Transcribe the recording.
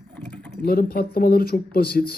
Bunların patlamaları çok basit.